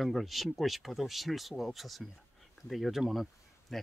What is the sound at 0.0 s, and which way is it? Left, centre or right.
Speech, centre.